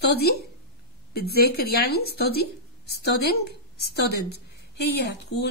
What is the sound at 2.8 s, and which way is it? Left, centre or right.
Speech, left.